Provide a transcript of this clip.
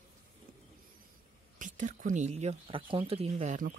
Peter Coniglio, racconto d'inverno.